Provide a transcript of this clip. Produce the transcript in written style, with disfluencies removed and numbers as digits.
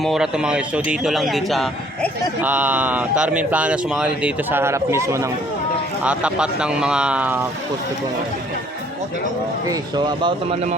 Mura to mga guys. So dito lang din sa Carmen Planas mga guys, dito sa harap mismo ng tapat ng mga poste ko. Okay, so about naman ng mga